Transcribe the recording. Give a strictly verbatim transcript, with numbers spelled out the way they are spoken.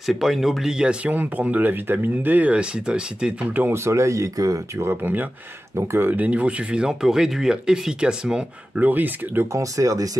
C'est pas une obligation de prendre de la vitamine D euh, si si t'es tout le temps au soleil et que tu réponds bien. Donc euh, des niveaux suffisants peuvent réduire efficacement le risque de cancer des